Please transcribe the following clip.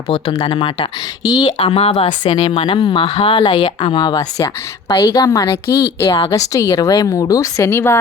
రాబోతుందన్నమాట. ఈ అమావాస్యనే మనం మహాలయ అమావాస్య. పైగా మనకి ఆగస్టు 23 శనివారం.